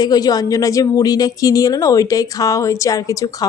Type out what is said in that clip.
ওই যে অঞ্জনা যে মুড়ি না কি নিয়ে এলো না, ওইটাই খাওয়া হয়েছে, আর কিছু খাওয়া।